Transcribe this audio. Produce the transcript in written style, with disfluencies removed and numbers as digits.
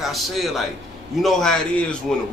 I said, like, you know how it is when a